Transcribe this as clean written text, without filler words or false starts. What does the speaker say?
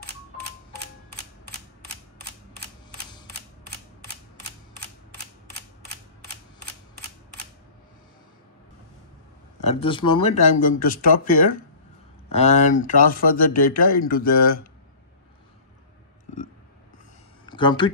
At this moment, I am going to stop here and transfer the data into the computer.